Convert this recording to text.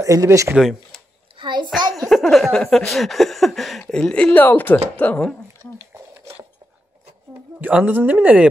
55 kiloyum. Hayır, sen 100 kilosun. 50, 56. Tamam. Anladın değil mi nereye?